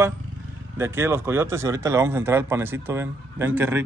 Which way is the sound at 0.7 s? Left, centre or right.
Centre.